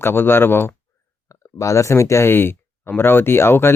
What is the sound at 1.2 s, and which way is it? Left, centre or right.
Speech, left.